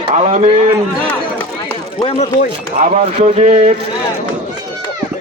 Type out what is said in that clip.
আলামিন, আবার সজীব।